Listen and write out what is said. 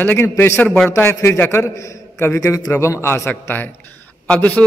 लेकिन प्रेशर बढ़ता है फिर जाकर कभी कभी प्रॉब्लम आ सकता है। अब दोस्तों।